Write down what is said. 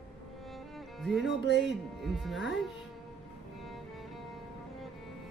Xenoblade in Smash?